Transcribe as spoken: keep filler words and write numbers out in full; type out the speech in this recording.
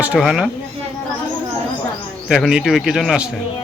কষ্ট হয় না? তো এখন ইউটিউবে কি জন্য আসলেন?